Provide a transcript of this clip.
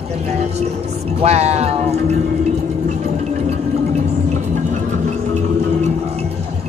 The matches. Wow.